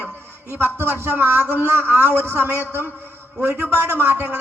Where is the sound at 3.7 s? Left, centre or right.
Right.